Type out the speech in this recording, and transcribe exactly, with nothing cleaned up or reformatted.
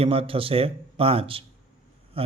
કિંમત થશે પાંચ.